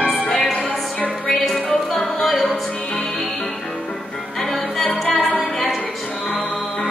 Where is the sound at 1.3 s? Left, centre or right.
Centre.